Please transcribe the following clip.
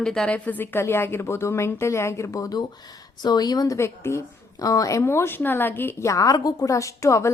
ಇದ್ದಾರೆ, ಫಿಸಿಕಲಿ ಆಗಿರ್ಬೋದು, ಮೆಂಟಲಿ ಆಗಿರ್ಬೋದು. ಸೊ ಈ ಒಂದು ವ್ಯಕ್ತಿ ಎಮೋಷ್ನಲ್ ಆಗಿ ಯಾರಿಗೂ ಕೂಡ ಅಷ್ಟು.